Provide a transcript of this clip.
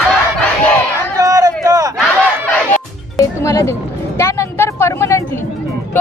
आमचा रस्ता. तुम्हाला देऊ. त्यानंतर परमनंटली.